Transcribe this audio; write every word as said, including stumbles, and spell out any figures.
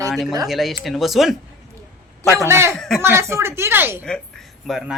आणि मग ह्याला एसटीनं बसून पाठवणार. ठेवलंय. तुम्हाला सोडती काय? बरं.